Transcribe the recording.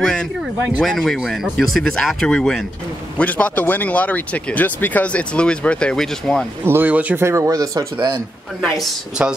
Win when we win. You'll see this after we win. We just bought the winning lottery ticket. Just because it's Louis' birthday, we just won. Louis, what's your favorite word that starts with N? Nice. Tell us.